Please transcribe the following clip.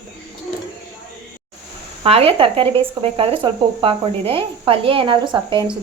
ಆಗಲೇ ತರಕಾರಿ ಬೇಯಿಸ್ಕೋಬೇಕಾದ್ರೆ ಸ್ವಲ್ಪ ಉಪ್ಪು ಹಾಕ್ಕೊಂಡಿದ್ದೆ. ಪಲ್ಯ ಏನಾದರೂ ಸಪ್ಪೆ ಅನಿಸುತ್ತೆ.